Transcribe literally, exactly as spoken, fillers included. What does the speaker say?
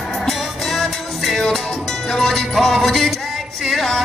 Mostrando seu dom, eu vou de combo de Jack.